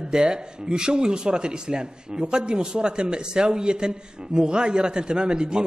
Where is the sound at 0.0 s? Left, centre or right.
Centre.